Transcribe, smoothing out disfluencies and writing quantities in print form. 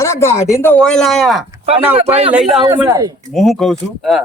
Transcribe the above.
અરે ગાડીને તો ઓઇલ આયા અને ઉપર લઈ જાઉં હમણાં. હું શું કહું છું? હા.